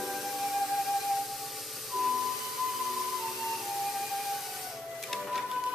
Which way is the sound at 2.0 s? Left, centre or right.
Centre.